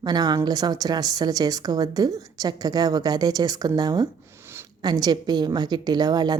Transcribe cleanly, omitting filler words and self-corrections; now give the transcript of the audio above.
మనం ఆంగ్ల సంవత్సరం అస్సలు చేసుకోవద్దు, చక్కగా ఉగాదే చేసుకుందాము అని చెప్పి మా కిట్టీలో వాళ్ళ.